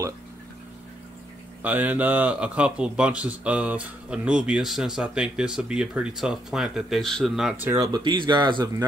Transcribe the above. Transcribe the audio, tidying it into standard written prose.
And a couple bunches of Anubias, since I think this would be a pretty tough plant that they should not tear up. But these guys have